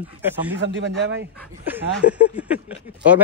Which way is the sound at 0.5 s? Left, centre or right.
Right.